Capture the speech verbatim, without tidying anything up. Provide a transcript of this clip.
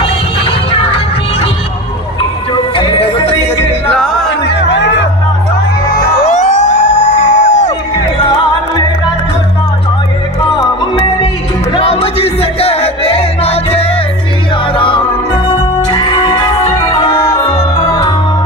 राम जी से कह देना जय सिया राम।